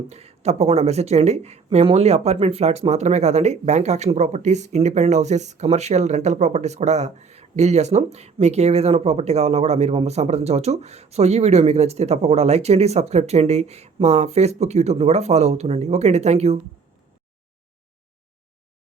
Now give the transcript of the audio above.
తప్పకుండా మెసేజ్ చేయండి. మేము only apartment flats మాత్రమే కాదండి, bank auction properties, independent houses, commercial, rental properties కూడా డీల్ చేస్తున్నాం. మీకు ఏ విధమైన ప్రాపర్టీ కావాలన్నా కూడా మీరు మమ్మల్ని సంప్రదించవచ్చు. సో ఈ వీడియో మీకు నచ్చితే తప్పకుండా లైక్ చేయండి, సబ్స్క్రైబ్ చేయండి. మా ఫేస్బుక్, యూట్యూబ్ను కూడా ఫాలో అవుతుండండి. ఓకే అండి, thank you.